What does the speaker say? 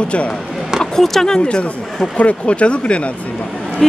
紅茶。あ、紅茶なんですか。紅茶ですね。これ紅茶作りなんです今。